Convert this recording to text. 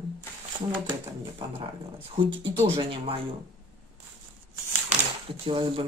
Ну, вот это мне понравилось. Хоть и тоже не мое. Хотелось бы.